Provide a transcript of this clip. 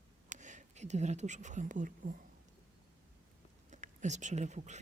Kiedy w ratuszu w Hamburgu bez przelewu krwi.